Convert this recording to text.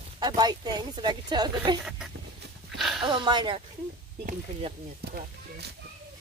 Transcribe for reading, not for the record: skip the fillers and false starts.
I bite things and I can tell them. I'm a miner. You can put it up in his collection.